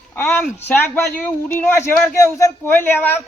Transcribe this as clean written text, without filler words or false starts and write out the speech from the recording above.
આમ શાકભાજી ઉડી નો સેવાર કે ઉસર કોઈ લેવા.